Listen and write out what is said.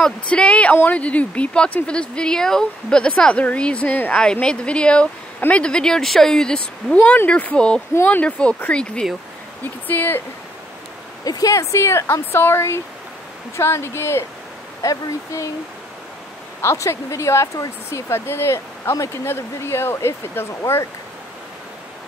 Today I wanted to do beatboxing for this video, but that's not the reason I made the video. I made the video to show you this wonderful, wonderful creek view. You can see it. If you can't see it, I'm sorry. I'm trying to get everything. I'll check the video afterwards to see if I did it. I'll make another video if it doesn't work.